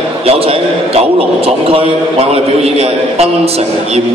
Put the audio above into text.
有請九龍總區為我哋表演嘅檳城艷。